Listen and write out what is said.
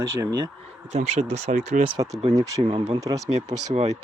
Na ziemię i tam wszedł do sali królestwa, to go nie przyjmą, bo on teraz mnie posyła i